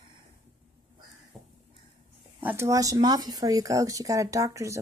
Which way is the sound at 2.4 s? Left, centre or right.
Centre.